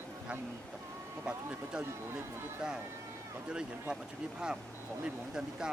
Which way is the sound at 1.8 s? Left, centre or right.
Right.